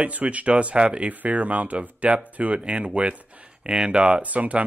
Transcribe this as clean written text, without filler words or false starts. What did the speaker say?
Lightswitch does have a fair amount of depth to it and width, and sometimes